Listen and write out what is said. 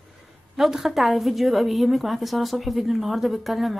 لو دخلت على الفيديو يبقى بيهمك. معاكي ساره صبحي. فيديو النهارده بيتكلم.